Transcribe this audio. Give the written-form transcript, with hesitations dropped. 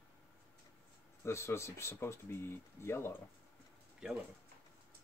This was supposed to be yellow. Yellow.